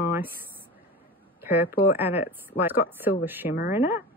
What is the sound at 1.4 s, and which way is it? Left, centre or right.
Speech, centre.